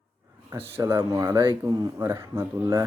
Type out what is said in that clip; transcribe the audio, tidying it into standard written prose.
আসসালামু আলাইকুম রহমতুল্লাহ।